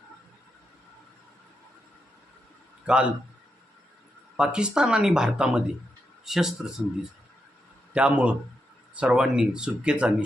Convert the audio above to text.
काल पाकिस्तान आणि भारतामध्ये शस्त्रसंधी झाली, त्यामुळं सर्वांनी सुटकेचा.